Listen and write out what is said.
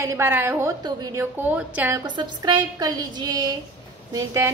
पहली बार आए हो तो वीडियो को, चैनल को सब्सक्राइब कर लीजिए। मिलते हैं।